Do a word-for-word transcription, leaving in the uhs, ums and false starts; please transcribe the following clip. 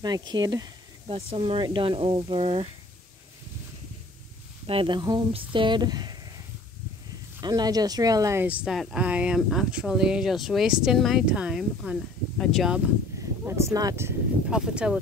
My kid got some work done over by the homestead, and I just realized that I am actually just wasting my time on a job that's not profitable.